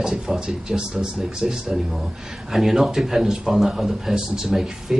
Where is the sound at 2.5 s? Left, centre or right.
Centre.